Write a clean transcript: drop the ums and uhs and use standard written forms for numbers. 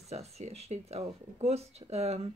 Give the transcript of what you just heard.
Das hier steht es auch August.